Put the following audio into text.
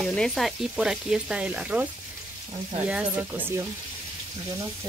Mayonesa y por aquí está el arroz. Ya se coció. Yo no sé.